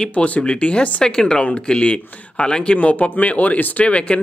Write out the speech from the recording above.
Possibility है second round के लिए। हालांकि मॉपअप में और स्ट्रे वैकेंसी।